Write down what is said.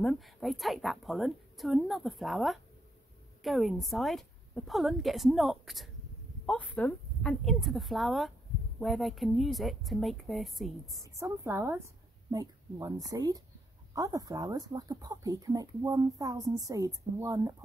Them, they take that pollen to another flower, go inside, the pollen gets knocked off them and into the flower where they can use it to make their seeds. Some flowers make one seed, other flowers, like a poppy, can make 1,000 seeds, one.